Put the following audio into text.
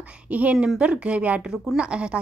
ይሄንን ብር ገቢ አድርጉና እህታ።